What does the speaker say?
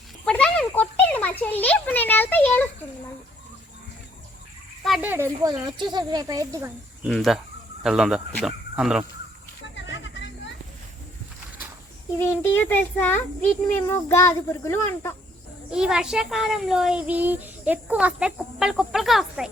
ఇప్పుడుదా నన్ను కొట్టింది మా చెల్లి, ఇప్పుడు నేను వెళ్తే ఏడుస్తుంది మళ్ళీ. పడ్డాడు, వెళ్ళిపోదాం, వచ్చేసరికి రేపు అయ్యిద్ది కానీ. దా వెళ్దాం, దా ఇద్దాం అందరం. ఇవేంటియో తెలుసా? వీటిని మేము గాజు పురుగులు అంటాం. ఈ వర్షాకాలంలో ఇవి ఎక్కువ వస్తాయి, కుప్పలు కుప్పలుగా వస్తాయి.